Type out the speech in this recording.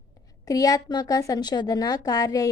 ಕ್ರಿಯಾತ್ಮಕ ಸಂಶೋಧನಾ ಕಾರ್ಯ.